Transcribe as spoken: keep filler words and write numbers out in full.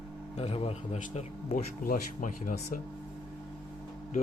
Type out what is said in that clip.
Merhaba arkadaşlar. Bosch bulaşık makinesi.